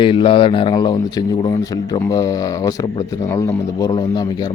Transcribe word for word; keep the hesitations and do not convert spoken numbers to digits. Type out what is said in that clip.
இல்லாத நேரங்களில் வந்து செஞ்சு கொடுங்கன்னு சொல்லிட்டு ரொம்ப அவசரப்படுத்துறதுனால நம்ம இந்த போர்வெல் வந்து அமைக்க.